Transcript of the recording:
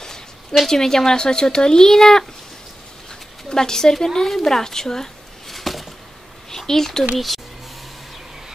Ora ci mettiamo la sua ciotolina. Beh, ti sto riprendendo il braccio, eh. Il tubicino.